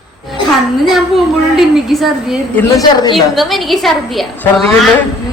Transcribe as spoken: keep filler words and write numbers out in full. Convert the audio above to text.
അന്ന് ഞാൻ പോകുമ്പോഴും ഡിന്നിക്ക് ഛർദിയായിരുന്നു. ഇന്ന് ഛർദില്ല. ഇന്നും എനിക്ക് ഛർദിയാ. ഛർദിക്കല്ലേ?